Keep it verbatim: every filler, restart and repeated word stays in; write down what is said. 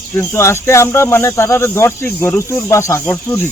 কিন্তু আজকে আমরা মানে তারা ধরছি গরু চুর বা ছাগল চুর।